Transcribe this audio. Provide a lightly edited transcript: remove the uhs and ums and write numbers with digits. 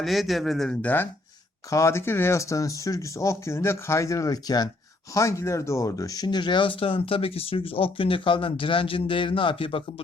L devrelerinden K'daki reostanın sürgüsü ok yönünde kaydırılırken hangileri doğrudur? Şimdi reostanın tabii ki sürgüsü ok yönünde kalan direncin değeri ne yapıyor? Bakın, bu